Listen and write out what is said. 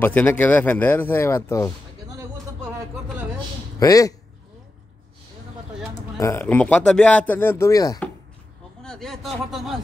Pues tiene que defenderse, vato. Al que no le gusta, pues le corta la vez. ¿Sí? ¿Como cuántas viejas has tenido en tu vida? Como unas 10, todas faltan más.